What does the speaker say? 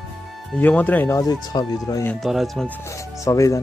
यो मात्रै होइन, अझै छ भित्र। यहाँ दराजमा सबैजना।